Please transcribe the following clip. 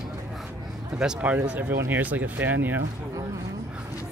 The best part is everyone here is like a fan, you know?